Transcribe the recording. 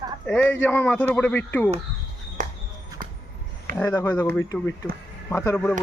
এই যে আমার মাথার উপরে বিট্টু, এই দেখো, এই দেখো বিট্টু, বিট্টু মাথার উপরে।